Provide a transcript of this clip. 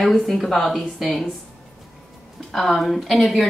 I always think about these things. And if you're